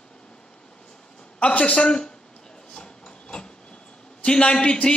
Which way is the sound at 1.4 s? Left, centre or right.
Left.